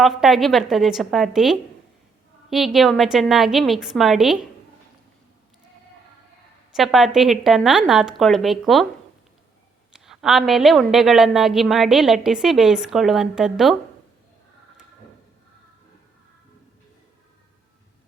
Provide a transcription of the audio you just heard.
ಸಾಫ್ಟಾಗಿ ಬರ್ತದೆ ಚಪಾತಿ. ಹೀಗೆ ಒಮ್ಮೆ ಚೆನ್ನಾಗಿ ಮಿಕ್ಸ್ ಮಾಡಿ ಚಪಾತಿ ಹಿಟ್ಟನ್ನು ನಾದ್ಕೊಳ್ಬೇಕು. ಆಮೇಲೆ ಉಂಡೆಗಳನ್ನಾಗಿ ಮಾಡಿ ಲಟ್ಟಿಸಿ ಬೇಯಿಸ್ಕೊಳ್ಳುವಂಥದ್ದು.